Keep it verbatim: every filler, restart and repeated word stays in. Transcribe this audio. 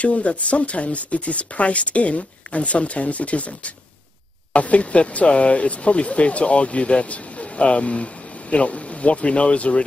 Shown that sometimes it is priced in and sometimes it isn't. I think that uh, it's probably fair to argue that um, you know, what we know is already.